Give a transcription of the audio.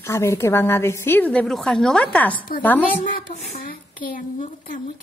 A ver qué van a decir de Brujas Novatas. Vamos. Más, porfa, que a mí me gusta mucho.